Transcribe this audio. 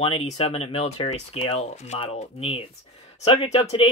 187 military scale model needs. Subject of today's